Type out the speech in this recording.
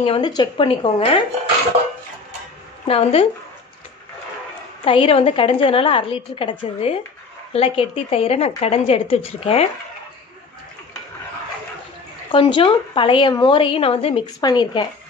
நீங்கள் வந்து செக் பண்ணிக்கோங்க. நான் வந்து தயிரை வந்து கடைஞ்சதுனால 1/2 லிட்டர் கிடச்சிது. நல்லா கெட்டி தயிரை நான் கடைஞ்சி எடுத்து வச்சுருக்கேன். கொஞ்சம் பழைய மோரையும் நான் வந்து மிக்ஸ் பண்ணியிருக்கேன்.